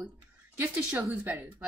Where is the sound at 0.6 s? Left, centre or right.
Right.